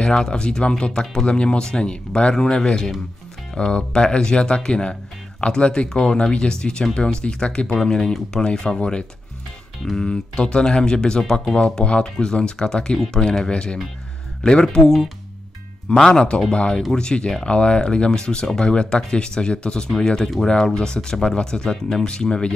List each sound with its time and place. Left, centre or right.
0.0 s speech: left
16.0 s speech: centre
22.0 s speech: left